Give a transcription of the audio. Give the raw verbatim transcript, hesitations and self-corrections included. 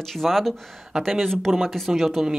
Ativado, até mesmo por uma questão de autonomia.